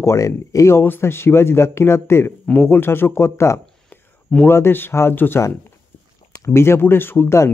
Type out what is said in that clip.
করেন। এই অবস্থায় শিবাজী দাক্ষিণাত্যের মোগল শাসককর্তা মুরাদের সাহায্য চান। বিজাপুরের সুলতান